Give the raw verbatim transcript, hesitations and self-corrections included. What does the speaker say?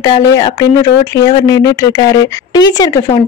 அப்படின்னு ரோட்லயே அவர் நின்னுட்டு இருக்காரு. டீச்சருக்கு ஃபோன்.